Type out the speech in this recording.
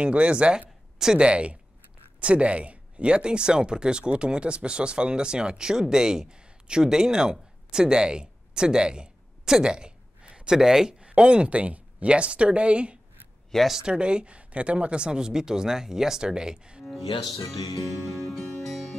Em inglês é today, today. E atenção, porque eu escuto muitas pessoas falando assim, ó, today, today não, today, today, today, today. Ontem, yesterday, yesterday. Tem até uma canção dos Beatles, né? Yesterday. Yesterday.